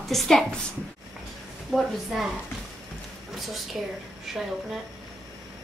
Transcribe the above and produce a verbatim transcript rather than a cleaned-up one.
The steps. What was that? I'm so scared. Should I open it?